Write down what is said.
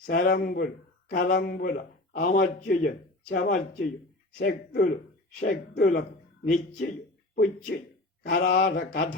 శరంబులు కరంబుల అమర్చియు చమర్చియు శక్తులు శక్తులకు నిత్యయు పుచ్చియు కరాట.